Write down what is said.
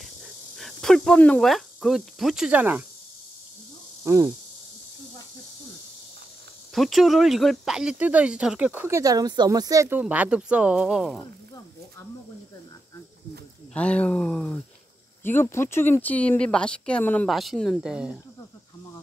풀 뽑는 거야? 그 부추잖아. 응. 부추를 이걸 빨리 뜯어야지. 저렇게 크게 자르면 너무 세도 맛없어. 누가 뭐 안 먹으니까 안 뜯은 거지. 아유, 이거 부추김치 맛있게 하면은 맛있는데. 뜯어서 담아갖고.